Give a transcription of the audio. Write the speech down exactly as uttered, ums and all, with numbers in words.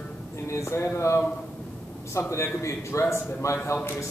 And is that um, something that could be addressed that might help this?